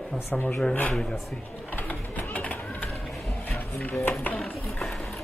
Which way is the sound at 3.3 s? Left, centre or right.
Left.